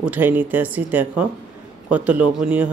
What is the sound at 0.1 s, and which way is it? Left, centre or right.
Speech, centre.